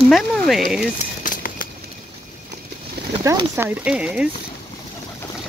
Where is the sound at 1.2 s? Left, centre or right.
Left.